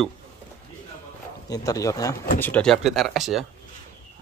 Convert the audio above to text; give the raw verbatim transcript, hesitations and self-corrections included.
Interiornya ini sudah di-upgrade R S ya.